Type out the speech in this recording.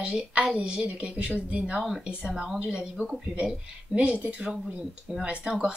J'ai allégé de quelque chose d'énorme et ça m'a rendu la vie beaucoup plus belle, mais j'étais toujours boulimique. Il me restait encore